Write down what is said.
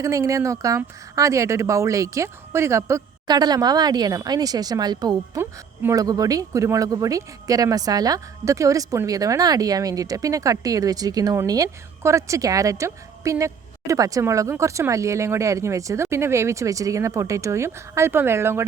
എങ്ങനെയാണെന്ന് നോക്കാം. ആദ്യമായിട്ടൊരു ബൗളിലേക്ക് ഒരു കപ്പ് കടലമാവ് ആഡ് ചെയ്യണം. അതിനുശേഷം അല്പം ഉപ്പും മുളക് പൊടി, കുരുമുളക് പൊടി, ഗരം മസാല ഇതൊക്കെ ഒരു സ്പൂൺ വീതം വേണം ആഡ് ചെയ്യാൻ വേണ്ടിയിട്ട്. പിന്നെ കട്ട് ചെയ്ത് വെച്ചിരിക്കുന്ന ഒണിയൻ, കുറച്ച് ക്യാരറ്റും പിന്നെ ഒരു പച്ചമുളകും കുറച്ച് മല്ലിയിലയും കൂടി അരിഞ്ഞു വെച്ചതും പിന്നെ വേവിച്ച് വെച്ചിരിക്കുന്ന പൊട്ടറ്റോയും അല്പം വെള്ളവും കൂടെ.